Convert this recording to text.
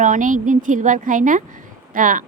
অনেক দিন সিলভার খাই না, তা।